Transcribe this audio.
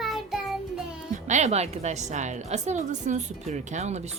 Anne. Merhaba arkadaşlar. Asel odasını süpürürken ona bir